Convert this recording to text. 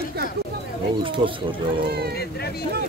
No už to schořelo.